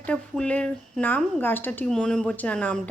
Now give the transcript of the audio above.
একটা ফুলের নাম, গাছটা ঠিক মনে পড়ছে না নামটা।